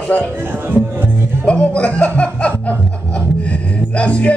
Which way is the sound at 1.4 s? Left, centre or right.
Left.